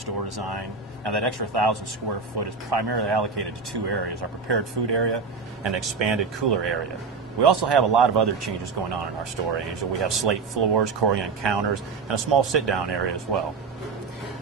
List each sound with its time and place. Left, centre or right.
0.0 s a man's voice: right